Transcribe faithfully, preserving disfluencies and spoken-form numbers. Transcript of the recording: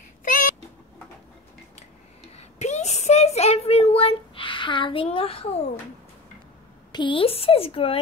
Peace is everyone having a home. Peace is growing.